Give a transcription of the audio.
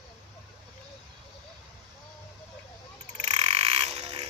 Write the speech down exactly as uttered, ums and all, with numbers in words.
(no speech)